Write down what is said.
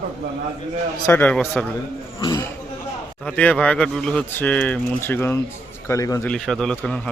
6টার পর ছাড়বে। হাতিয়া ভায়াঘাটগুলো হচ্ছে মুন্সিগঞ্জ, কালীগঞ্জ, ইলিশা, দৌলতখান।